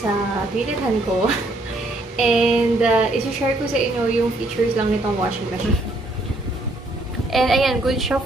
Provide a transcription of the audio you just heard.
Sa tinitirhan ko. And isi-share ko sa inyo yung features lang nitong washing machine. And ayan, good siya.